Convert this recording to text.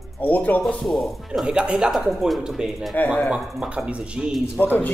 A outra roupa sua. Não, regata compõe muito bem, né? Uma camisa jeans, uma Bota um camisa.